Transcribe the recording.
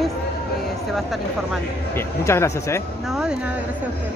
Se va a estar informando. Bien, muchas gracias. No, de nada, gracias a usted.